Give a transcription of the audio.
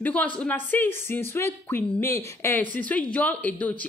Because una see, since wey Queen May, since wey Yul Edochie.